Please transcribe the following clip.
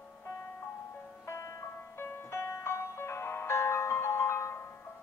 (no speech)